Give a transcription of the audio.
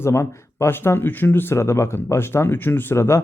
Zaman baştan 3. sırada, bakın baştan 3. sırada.